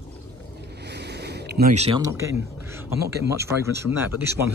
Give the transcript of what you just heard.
No, you see, I'm not getting much fragrance from that, but this one